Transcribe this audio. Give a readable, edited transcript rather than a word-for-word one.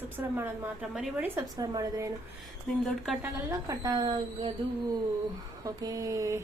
Subscribe ಮಾಡೋದು ಮಾತ್ರ ಮರಿಬೇಡಿ. ಸಬ್ಸ್ಕ್ರೈಬ್ ಮಾಡಿದ್ರೆ ಏನು ನಿಮ್ಮ ದುಡ್ಡು ಕಟ್ಟಾಗಲ್ಲ, ಕಟ್ಟಾಗೋದು. ಓಕೆ.